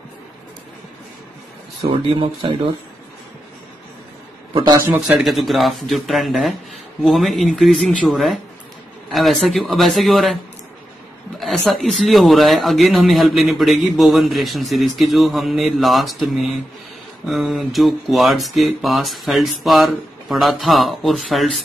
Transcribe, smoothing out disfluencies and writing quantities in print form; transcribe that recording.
Sodium oxide और potassium oxide का जो ग्राफ, जो ट्रेंड है, वो हमें इंक्रीजिंग शो हो रहा है। अब ऐसा क्यों हो रहा है? ऐसा इसलिए हो रहा है, अगेन हमें हेल्प लेनी पड़ेगी Bowen reaction series की, जो हमने लास्ट में जो क्वार्ट्ज के पास फेल्डस्पार पढ़ा था और।